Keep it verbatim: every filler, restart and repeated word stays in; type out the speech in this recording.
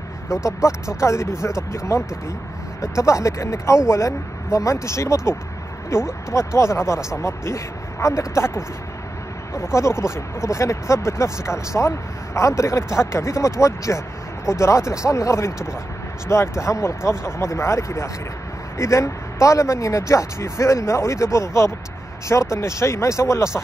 لو طبقت القاعدة دي بالفعل تطبيق منطقي، اتضح لك أنك أولا ضمنت الشيء المطلوب اللي هو تبغى توازن على ظهر الحصان ما تطيح عن طريق التحكم فيه. هذا ركوب الخيل، ركوب الخيل انك تثبت نفسك على الحصان عن طريق انك تتحكم فيه، ثم توجه قدرات الحصان للغرض اللي انت تبغاه، سباق، تحمل، قفز، أو ماضي معارك إلى اخره. إذا طالما اني نجحت في فعل ما أريده بالضبط، شرط ان الشيء ما يسوى الا صح.